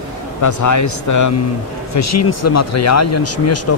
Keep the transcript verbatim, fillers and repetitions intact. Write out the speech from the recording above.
Das heißt, ähm, verschiedenste Materialien, Schmierstoffe.